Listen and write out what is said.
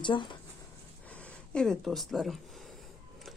Evet dostlarım.